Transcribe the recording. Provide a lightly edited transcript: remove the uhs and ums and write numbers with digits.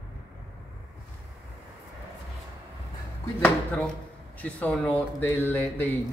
Qui dentro ci sono dei